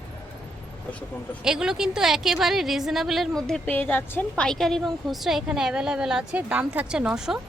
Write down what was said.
650। এগুলো কিন্তু একেবারে রিজনেবলের মধ্যে পেয়ে যাচ্ছেন। পাইকারি এবং খুচরা এখানে অ্যাভেলেবেল আছে। দাম থাকছে 900।